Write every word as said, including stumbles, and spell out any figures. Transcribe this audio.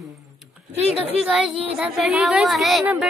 ये देखिए गाइस, ये इधर बैठा हुआ है।